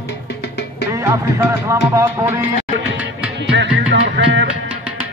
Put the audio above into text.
D officer Islamabad police, tehsildar Sahib.